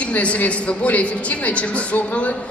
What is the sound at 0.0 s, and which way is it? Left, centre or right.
A woman's voice, left.